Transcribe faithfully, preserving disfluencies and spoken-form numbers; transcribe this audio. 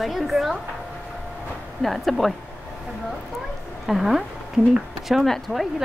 You a girl? No, it's a boy. They're both boys? Uh-huh. Can you show him that toy? He